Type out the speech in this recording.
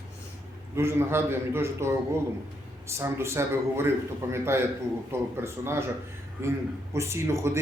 Дуже нагадує мені дуже того Голума. Сам до себе говорив, хто пам'ятає того персонажа, він постійно ходив.